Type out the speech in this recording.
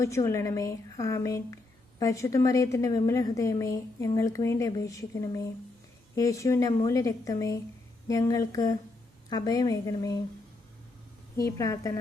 കൊള്ളണമേ. ആമേൻ. പരിശുദ്ധ മറിയത്തിന്റെ വിമല ഹൃദയമേ, ഞങ്ങൾക്ക് വേണ്ടി അപേക്ഷിക്കണമേ. യേശുവിന്റെ അമൂല്യ രക്തമേ, ഞങ്ങൾക്ക് അഭയമേകണമേ. ഈ പ്രാർത്ഥന.